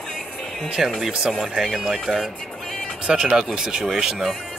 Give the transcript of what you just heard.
You can't leave someone hanging like that. Such an ugly situation, though.